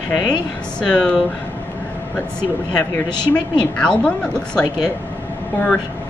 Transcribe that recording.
Okay, so let's see what we have here. Does she make me an album? It looks like it. Or